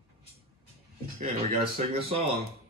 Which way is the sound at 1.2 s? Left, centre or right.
Centre.